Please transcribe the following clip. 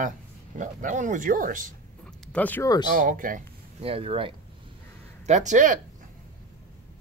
No, that one was yours. That's yours. Oh, okay. Yeah, you're right. That's it.